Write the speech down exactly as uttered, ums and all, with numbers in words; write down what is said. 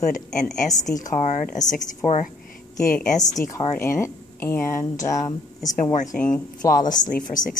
Put an S D card, a sixty-four gig S D card in it, and um, it's been working flawlessly for six.